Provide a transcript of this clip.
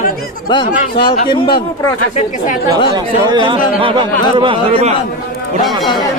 Bang, soal Kim, Bang. Proses kesehatan. Bang, soal Kim, Bang. Bang, bang, bang, bang.